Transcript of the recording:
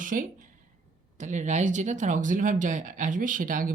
অবশ্যই তাহলে রাইজ যেটা, তার অক্সিলারি ভার্ব যা আসবে সেটা আগে।